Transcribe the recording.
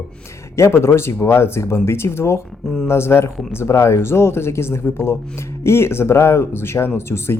Я по дорозі вбиваю цих бандитів двох на зверху, забираю золото, яке з них випало, і забираю, звичайно, цю синю.